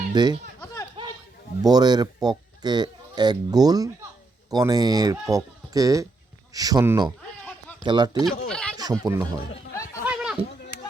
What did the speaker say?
মধ্যে বরের পক্ষে 1 গোল, কনের পক্ষে 0। খেলাটি সম্পূর্ণ হয়।